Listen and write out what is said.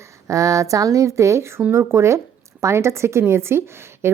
চালনিতে সুন্দর করে পানিটা ছেঁকে নিয়েছি।